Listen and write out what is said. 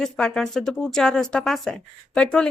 પાટણ સિદ્ધપુર ચાર રસ્તા પાસે પેટ્રોલિંગ.